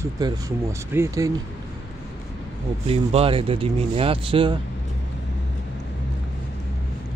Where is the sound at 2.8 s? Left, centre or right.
Right.